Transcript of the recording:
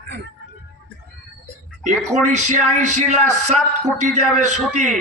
1980 ला 7 कोटी ज्यावेळेस होती.